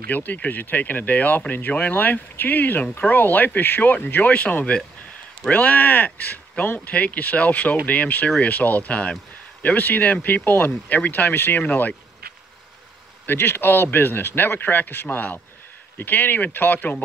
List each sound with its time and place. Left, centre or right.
0.1 s speech: left
13.3 s speech: left